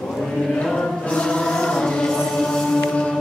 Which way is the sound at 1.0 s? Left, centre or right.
Left.